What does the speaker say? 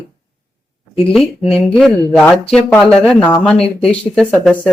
ಇಲ್ಲಿ ನಿಮ್ಗೆ ರಾಜ್ಯಪಾಲರ ನಾಮನಿರ್ದೇಶಿತ ಸದಸ್ಯರ.